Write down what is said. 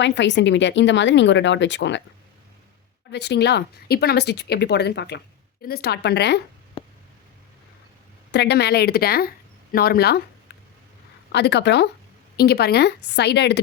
0.5 centimetre இந்த மாதிரி நீங்கள் ஒரு டாட் வச்சுக்கோங்க. டாட் வச்சிட்டிங்களா? இப்போ நம்ம ஸ்டிச் எப்படி போடுறதுன்னு பார்க்கலாம். இருந்து ஸ்டார்ட் பண்ணுறேன். த்ரெட்டை மேலே எடுத்துட்டேன் நார்மலாக. அதுக்கப்புறம் இங்கே பாருங்கள், சைடாக எடுத்துட்டு.